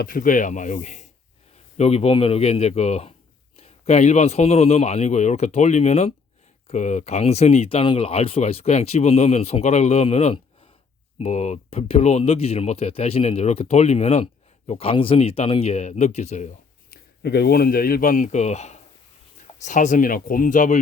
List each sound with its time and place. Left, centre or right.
0.0 s speech: left
16.9 s speech: left